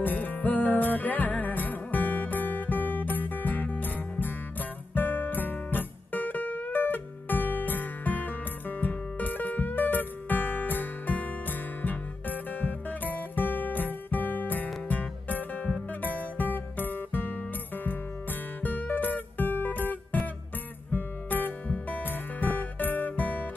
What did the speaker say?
Down.